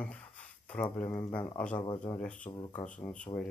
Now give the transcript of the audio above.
Problemim mən Azərbaycan Respublikasının suveren.